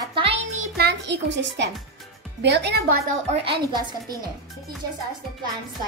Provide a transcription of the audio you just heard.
A tiny plant ecosystem built in a bottle or any glass container. It teaches us the plants'